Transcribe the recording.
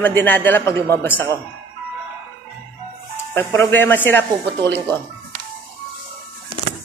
Dinadala pag lumabas ako. Pag problema sila, puputulin ko.